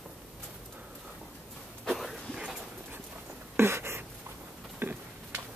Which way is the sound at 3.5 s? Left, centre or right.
Right.